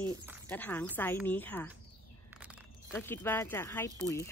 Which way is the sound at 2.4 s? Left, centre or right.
Centre.